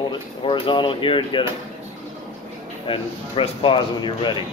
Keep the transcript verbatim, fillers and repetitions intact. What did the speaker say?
Hold it horizontal here and get it, and press pause when you're ready.